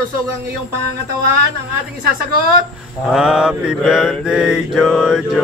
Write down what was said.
Malusog ang iyong pangangatawan, ang ating isasagot. Happy birthday, Jojo!